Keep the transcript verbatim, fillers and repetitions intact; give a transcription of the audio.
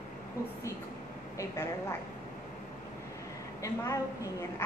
who seek a better life. In my opinion,